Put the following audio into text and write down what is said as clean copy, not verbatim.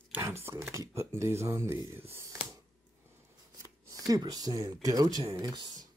I'm just gonna keep putting these on these. Super Saiyan Gotenks.